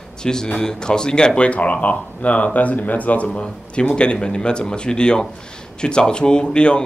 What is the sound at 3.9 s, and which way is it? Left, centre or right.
Speech, centre.